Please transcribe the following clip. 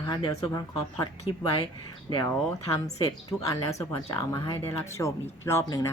นะคะเดี๋ยวสุพรขอพอดคลิปไว้ เดี๋ยวทำเสร็จทุกอันแล้วสุพรจะเอามาให้ได้รับชมอีกรอบหนึ่งนะ